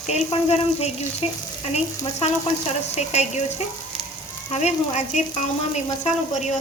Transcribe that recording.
તેલ પણ ગરમ થઈ ગયું છે અને મસાલો પણ સરસ શેકાઈ ગયો છે. હવે હું આજે પાઉંમાં મેં મસાલો ભર્યો.